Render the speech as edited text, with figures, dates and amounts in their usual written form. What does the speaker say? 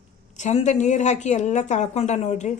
ಚಂದ ನೀರು ಹಾಕಿ ಎಲ್ಲ ತಳ್ಕೊಂಡ ನೋಡ್ರಿ.